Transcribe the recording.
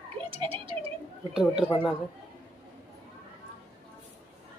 விட்டுரு விட்டுரு, பண்ணாத.